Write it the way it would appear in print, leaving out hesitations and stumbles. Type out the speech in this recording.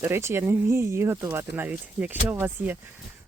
До речі, я не вмію її готувати навіть. Якщо у вас є